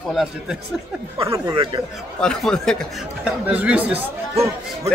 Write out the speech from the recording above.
Πολλά αρκετές. Πάνω από 10. Πάνω από 10. Με σβήσεις.